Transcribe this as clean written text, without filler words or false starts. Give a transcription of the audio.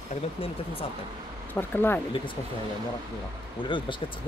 تقريبا 32 سنتيم. تبارك الله عليك. اللي كتكون فيها يعني راه كبيرة، والعود باش كتخدم.